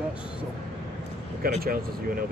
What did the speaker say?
Best. So. What kind of challenge does UNLV